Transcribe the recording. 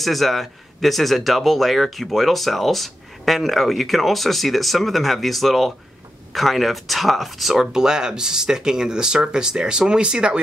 This is a double layer cuboidal cells. And oh, you can also see that some of them have these little kind of tufts or blebs sticking into the surface there. So when we see that, we